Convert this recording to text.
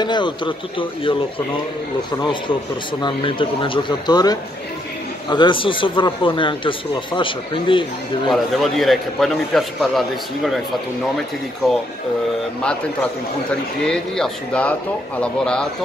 Oltretutto io lo conosco personalmente come giocatore, adesso sovrappone anche sulla fascia, quindi diventa... Guarda, devo dire che poi non mi piace parlare dei singoli, mi hai fatto un nome, ti dico, Matt è entrato in punta di piedi, ha sudato, ha lavorato.